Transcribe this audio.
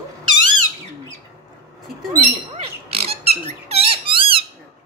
Situ ni.